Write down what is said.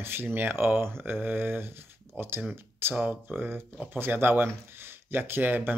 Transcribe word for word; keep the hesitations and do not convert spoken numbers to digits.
Filmie o, o tym, co opowiadałem, jakie B M